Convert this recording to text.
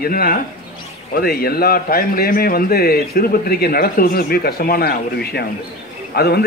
என்னன்னா, அதாவது எல்லா டைம்லேயுமே வந்து சிறுபத்திரிகை நடத்துவது வந்து மிக கஷ்டமான ஒரு விஷயம். வந்து அது வந்து.